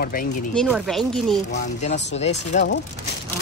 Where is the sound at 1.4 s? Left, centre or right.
Centre.